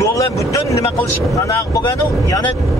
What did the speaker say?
Yo'llar butun nima qilish anaqa bo'lganu, yana.